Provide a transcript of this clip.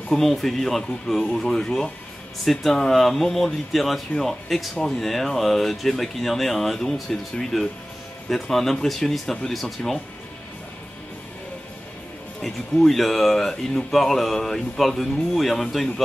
Comment on fait vivre un couple au jour le jour. C'est un moment de littérature extraordinaire. Jay McInerney a un don, c'est celui d'être un impressionniste un peu des sentiments. Et du coup, il nous parle de nous et en même temps, il nous parle.